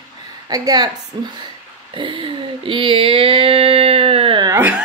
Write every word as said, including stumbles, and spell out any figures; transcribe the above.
I got some, yeah.